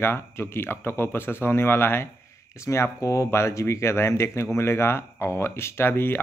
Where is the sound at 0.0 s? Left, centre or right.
Left.